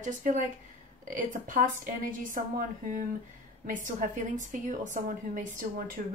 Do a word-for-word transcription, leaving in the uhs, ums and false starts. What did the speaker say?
I just feel like it's a past energy, someone whom may still have feelings for you, or someone who may still want to